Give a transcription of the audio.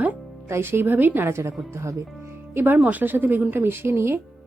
হয়, তাই সেইভাবেই নাড়াচাড়া করতে হবে। এবার মশলার সাথে বেগুনটা মিশিয়ে নিয়ে।